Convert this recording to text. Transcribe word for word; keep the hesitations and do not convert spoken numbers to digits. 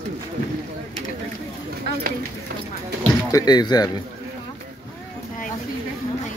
Oh, thank you so much. Hey, what's happening? Bye.